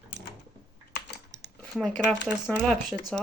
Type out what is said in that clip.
W Minecrafta jestem lepszy, co?